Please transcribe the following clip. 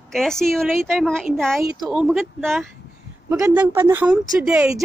Kaya see you later, mga inday. Ito oh, maganda. Magandang panahon today.